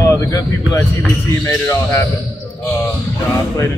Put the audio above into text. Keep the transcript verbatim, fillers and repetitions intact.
Uh, the good people at T B T made it all happen. Uh, you know, I played in